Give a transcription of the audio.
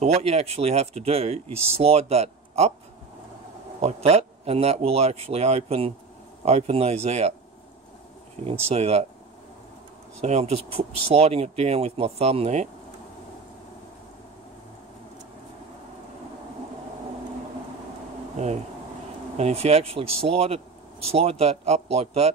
So what you actually have to do is slide that up like that, and that will actually open these out. If you can see that. See, I'm just sliding it down with my thumb there. Yeah. And if you actually slide that up like that,